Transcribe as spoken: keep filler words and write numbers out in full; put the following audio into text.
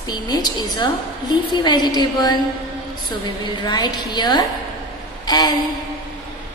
Spinach is a leafy vegetable. So we will write here L.